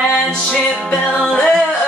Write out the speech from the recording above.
Shipbuilder.